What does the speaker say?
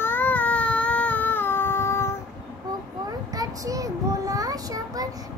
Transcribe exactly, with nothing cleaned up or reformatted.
পুকুর কাছে গুনা সকল।